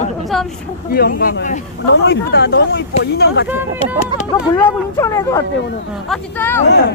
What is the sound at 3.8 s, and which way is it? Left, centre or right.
Speech, left.